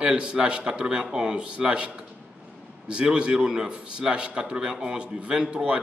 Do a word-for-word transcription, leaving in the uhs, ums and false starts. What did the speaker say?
L slash quatre-vingt-onze slash zéro zéro neuf slash quatre-vingt-onze du vingt-trois.